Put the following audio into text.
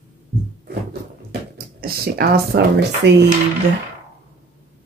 She also received